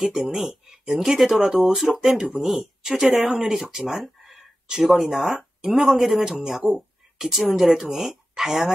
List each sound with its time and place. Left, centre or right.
0.0 s speech: centre
6.2 s speech: centre
6.7 s a sound: centre
7.4 s speech: centre